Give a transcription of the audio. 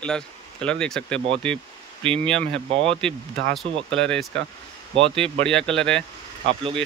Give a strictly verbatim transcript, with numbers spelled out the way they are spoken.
Colour colour देख सकते हैं, बहुत ही प्रीमियम है, बहुत ही धांसू कलर है इसका, बहुत ही बढ़िया कलर है। आप लोग।